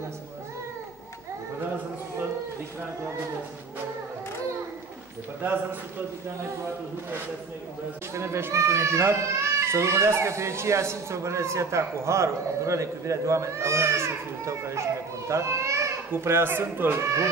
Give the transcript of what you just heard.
Depărtează-n tot vicleanul cu Depărtează-n tot vicleanul cu Duhul și veșmântul neîntinat, să dobândească fericirea, simță împărăția ta, cu harul, cu îndurările, cu iubirea de oameni, a unul Fiul tău care ești binecuvântat, cu Preasfântul Bun.